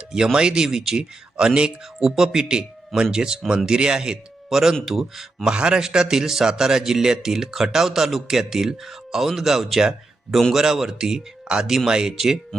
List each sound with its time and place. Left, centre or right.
0.3 s a man's voice: centre
2.0 s a man's voice: centre
5.4 s a man's voice: centre
12.1 s speech: centre